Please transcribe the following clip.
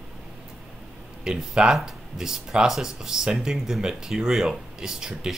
In fact, this process of sending the material is traditional.